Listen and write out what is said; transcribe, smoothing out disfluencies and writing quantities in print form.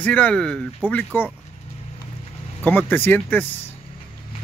Decir al público cómo te sientes.